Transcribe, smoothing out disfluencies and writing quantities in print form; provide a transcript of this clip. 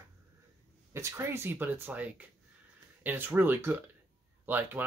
It's crazy, but it's like, and it's really good. Like, when